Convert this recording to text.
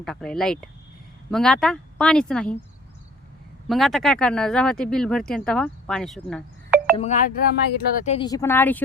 टाकलंय लाईट. मग आता पाणीच नाही. मग आता काय करणार? जेव्हा ते बिल भरते तेव्हा पाणी सुटणार. तर मग आज ड्रम मागितला होता, त्या दिवशी पण 250.